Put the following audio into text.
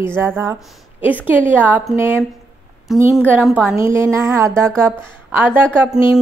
Pizza था। इसके लिए आपने नीम गर्म पानी लेना है, आधा कप नीम।